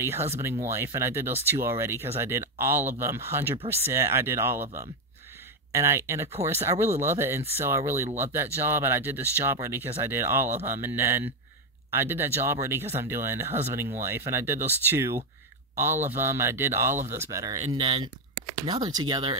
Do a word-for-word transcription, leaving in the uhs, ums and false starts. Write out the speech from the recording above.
Husband and wife, and I did those two already because I did all of them, one hundred percent. I did all of them. And I, and of course, I really love it, and so I really love that job, and I did this job already because I did all of them, and then I did that job already because I'm doing husband and wife, and I did those two, all of them, I did all of those better, and then now they're together.